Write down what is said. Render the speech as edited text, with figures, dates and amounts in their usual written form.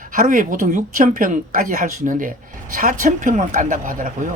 하루에 보통 6,000평까지 할 수 있는데 4,000평만 깐다고 하더라고요.